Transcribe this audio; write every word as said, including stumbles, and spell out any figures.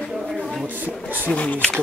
Вот силы.